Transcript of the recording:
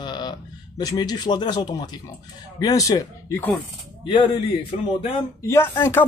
باش ما يجيبش l'adresse automatiquement. Bien sûr يكون يا relié في المودم يا un câble.